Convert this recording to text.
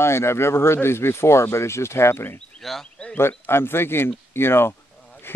I've never heard these before, but it's just happening. Yeah. But I'm thinking, you know,